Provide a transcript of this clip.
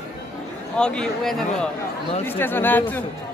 अघि उहाँनिर स्टेजमा नाच्छु।